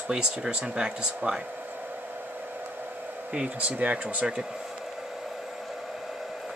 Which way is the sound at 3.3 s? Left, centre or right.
Right.